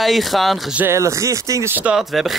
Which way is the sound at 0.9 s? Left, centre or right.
Right.